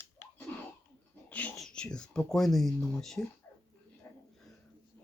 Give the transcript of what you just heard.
Спокійної ночі.